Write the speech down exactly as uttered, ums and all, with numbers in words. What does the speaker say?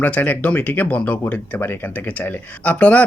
আমরা চাইলে একদম এটিকে বন্ধ করে দিতে পারি এখান থেকে চাইলে। আপনারা।